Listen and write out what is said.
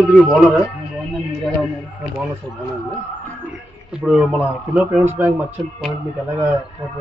బాగున్నారా? బాగున్నాను, మీరు ఎలా ఉన్నారు? బాగున్నా సార్, బాగున్నాను. ఇప్పుడు మన Fino payments bank merchant point మీకు ఎలాగా?